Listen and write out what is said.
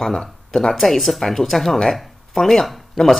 话呢，等它再一次反抽站上来放量，那么。